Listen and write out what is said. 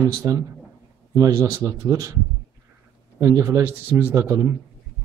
Linux'tan imaj nasıl atılır? Önce flash diskimizi takalım.